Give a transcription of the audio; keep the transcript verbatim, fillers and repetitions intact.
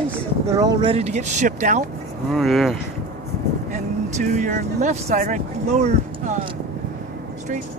They're all ready to get shipped out. Oh yeah. And to your left side, right lower, uh, straight.